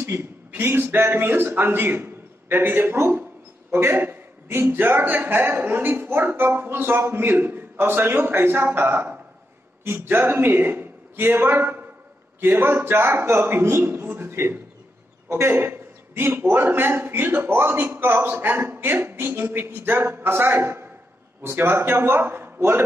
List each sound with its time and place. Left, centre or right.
0.0 s a man's voice: right
15.2 s a man's voice: right
15.5 s a man's voice: right